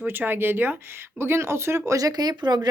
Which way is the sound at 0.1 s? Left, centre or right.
Right.